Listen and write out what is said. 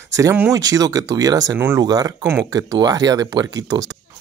Sería muy chido que tuvieras en un lugar como que tu área de puerquitos.